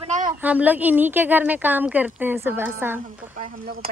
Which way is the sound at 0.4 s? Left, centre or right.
Centre.